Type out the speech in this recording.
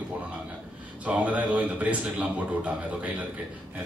போனோம் நாங்கள். ஸோ அவங்க தான் ஏதோ இந்த பிரேஸ்லெட்லாம் போட்டு விட்டாங்க, ஏதோ கையில் இருக்கு.